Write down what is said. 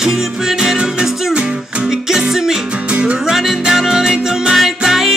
Keeping it a mystery, you're kissing me, running down the length of my thighs.